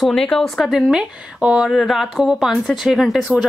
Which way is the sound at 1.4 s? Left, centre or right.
Right.